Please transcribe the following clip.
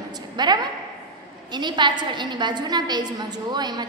છે, બરાબર? એની પાછળ એની બાજુના પેજમાં જુઓ, એમાં.